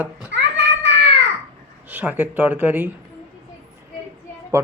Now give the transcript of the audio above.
শাকের তরকারি।